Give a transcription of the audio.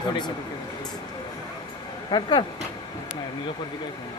Cut कर. नाही, निलोफर काय.